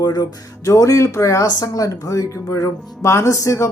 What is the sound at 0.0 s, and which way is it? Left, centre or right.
Speech, left.